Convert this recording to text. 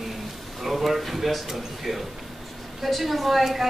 Global investment field. Točino moje.